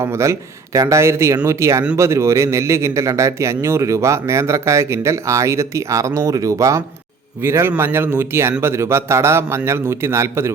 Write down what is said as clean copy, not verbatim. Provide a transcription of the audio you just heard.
മുതൽ 2850 രൂപ വരെ. നെല്ല് കിൻഡൽ 2500 രൂപ. നേന്ത്രക്കായ കിൻഡൽ 1600 രൂപ. വിരൽ മഞ്ഞൾ 150 രൂപ. തട മഞ്ഞൾ 140 രൂപ.